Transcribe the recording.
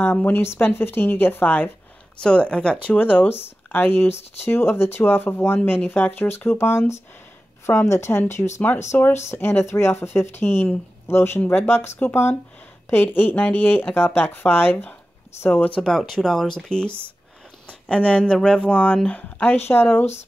When you spend 15, you get 5. So I got 2 of those. I used 2 of the 2 off of 1 manufacturer's coupons from the 10-2 SmartSource and a 3 off of 15 lotion Redbox coupon. Paid $8.98. I got back 5, so it's about $2 a piece. And then the Revlon eyeshadows.